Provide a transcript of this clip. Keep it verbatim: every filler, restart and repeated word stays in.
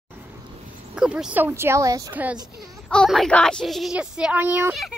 Cooper's so jealous because, oh my gosh, did she just sit on you?